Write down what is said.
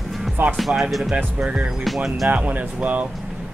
Fox 5 did a best burger. We won that one as well.